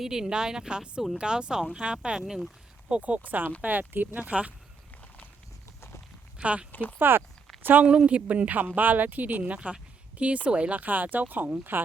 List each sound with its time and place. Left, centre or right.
0.0 s speech: centre
2.9 s speech: right
4.3 s speech: right
6.4 s speech: right
6.7 s speech: left
7.6 s a woman's voice: right
7.9 s speech: right